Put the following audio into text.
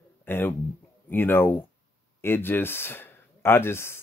And, you know, I just